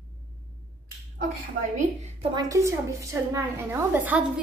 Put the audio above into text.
Okay حبايبي، طبعا كل شيء عم بيفشل معي أنا، بس هذا.